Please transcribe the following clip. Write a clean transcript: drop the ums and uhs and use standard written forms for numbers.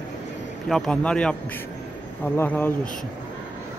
Yapanlar yapmış. Allah razı olsun.